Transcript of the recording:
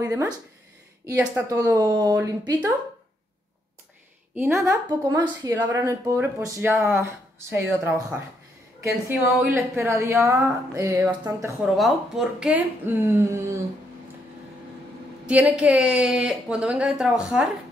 Y demás. Y ya está todo limpito. Y nada, poco más. Y el Abraham, el pobre, pues ya se ha ido a trabajar. Que encima hoy le espera día bastante jorobado porque tiene que, cuando venga de trabajar,